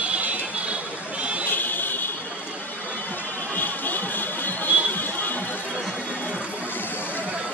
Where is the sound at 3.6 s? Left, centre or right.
Left.